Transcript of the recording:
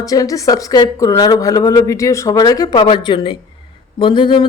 চ্যানেলটি সাবস্ক্রাইব করুন আরও ভালো ভালো ভিডিও সবার আগে পাওয়ার জন্যে। বন্ধুদের।